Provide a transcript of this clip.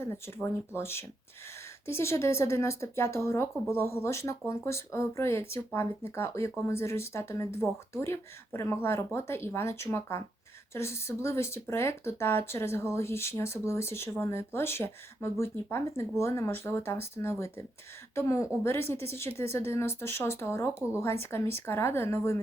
На Червоній площі. 1995 року було оголошено конкурс проєктів пам'ятника, у якому за результатами двох турів перемогла робота Івана Чумака. Через особливості проєкту та через геологічні особливості Червоної площі майбутній пам'ятник було неможливо там встановити. Тому у березні 1996 року Луганська міська рада новим